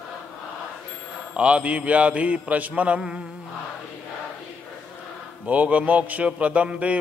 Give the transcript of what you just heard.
आदिव्याधि प्रशमनम भोगमोक्षप्रदं।